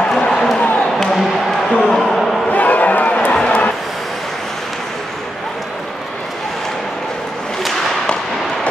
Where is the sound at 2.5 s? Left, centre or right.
Left.